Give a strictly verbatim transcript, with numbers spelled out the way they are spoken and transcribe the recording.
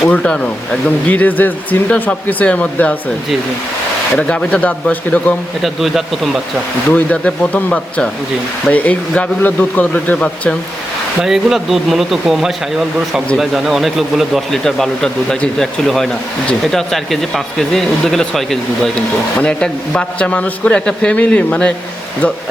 উল্টানো একদম গিরে যে সিমটা সবকিছু এর মধ্যে আছে। জি জি। এটা গাভীটা দাঁত বয়স কিরকম? এটা দুই দাঁত, প্রথম বাচ্চা। দুই দাঁতে প্রথম বাচ্চা। জি। ভাই, এই গাভীগুলোর দুধ কত লিটার পাচ্ছেন? ভাই, এগুলা দুধ মূলত কম হয়, শাহিওয়াল গরু সবগুলাই জানে, অনেক লোক বলে দশ লিটার বারো লিটার দুধ হয়, কিন্তু অ্যাকচুয়ালি হয় না। জি। এটা চার কেজি পাঁচ কেজি, উদ্যোগ গেলে ছয় কেজি দুধ হয় কিন্তু। মানে একটা বাচ্চা মানুষ করে একটা ফ্যামিলি মানে য-